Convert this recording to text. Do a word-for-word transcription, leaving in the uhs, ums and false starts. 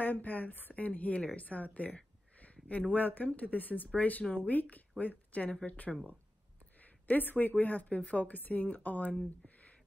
Empaths and healers out there, and welcome to this inspirational week with Jennifer Trimble. This week we have been focusing on